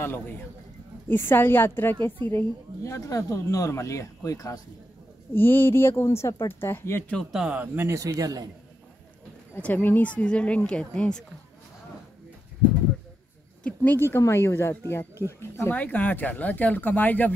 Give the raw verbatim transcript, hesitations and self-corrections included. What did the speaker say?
साल हो गई। इस साल यात्रा कैसी रही? यात्रा तो नॉर्मल ही है, कोई खास नहीं। ये एरिया कौन सा पड़ता है? ये चौथा मिनी स्विट्जरलैंड। अच्छा, मिनी स्विट्ज़रलैंड कहते हैं इसको। कितने की कमाई हो जाती है आपकी? कमाई कहाँ चल रहा, चल कमाई जब।